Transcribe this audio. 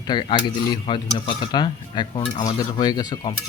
আগে দিলেই হয় ধনে পাতাটা। এখন আমাদের হয়ে গেছে কমপ্লিট।